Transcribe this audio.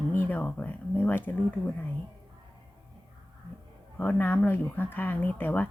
มีดอกแหละไม่ว่าจะฤดูไหน เพราะน้ำเราอยู่ข้างๆนี่แต่ว่า